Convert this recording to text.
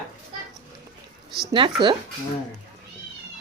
Snacks.